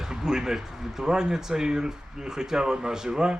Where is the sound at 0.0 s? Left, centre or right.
Centre.